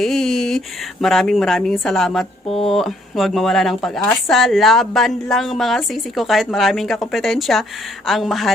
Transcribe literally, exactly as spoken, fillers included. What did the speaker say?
Maraming maraming salamat po. Huwag mawala ng pag-asa. Laban lang, mga sisi ko, kahit maraming kakompetensya. Ang mahal.